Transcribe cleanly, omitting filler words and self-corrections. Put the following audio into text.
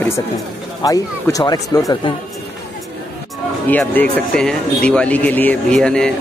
खरीद सकते हैं। आइए कुछ और एक्सप्लोर करते हैं। ये आप देख सकते हैं दिवाली के लिए भैया ने।